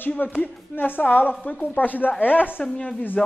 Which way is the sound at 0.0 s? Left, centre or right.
Left.